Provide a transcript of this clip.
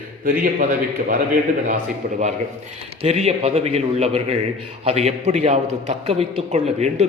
பெரிய பதவிக்கு வர வேண்டும் என ஆசைப்படுவார்கள். பெரிய பதவியில் உள்ளவர்கள் அதை எப்படியாவது தக்க வைத்துக் கொள்ள வேண்டும்.